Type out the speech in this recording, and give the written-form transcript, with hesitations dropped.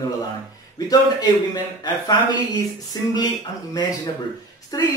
എന്നുള്ളതാണ്. Without a women, a family is simply unimaginable. സ്ത്രീ.